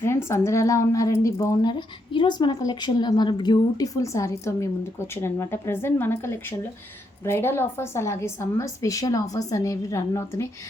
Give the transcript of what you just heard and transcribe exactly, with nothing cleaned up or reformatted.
Friends, అందరూ ఎలా ఉన్నారండి? బాగున్నారా? ఈరోజు మన కలెక్షన్లో మన బ్యూటిఫుల్ శారీతో మేము ముందుకు వచ్చాను అనమాట. ప్రజెంట్ మన కలెక్షన్లో బ్రైడల్ ఆఫర్స్ అలాగే summer special offers అనేవి రన్ అవుతున్నాయి.